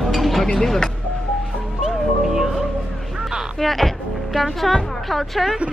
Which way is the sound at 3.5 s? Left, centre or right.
Centre.